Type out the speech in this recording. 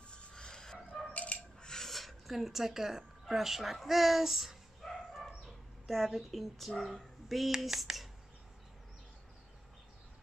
I'm going to take a brush like this, dab it into Beast.